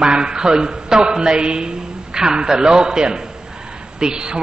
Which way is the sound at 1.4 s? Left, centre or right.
Right.